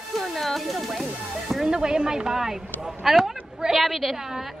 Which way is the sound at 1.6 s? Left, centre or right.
Right.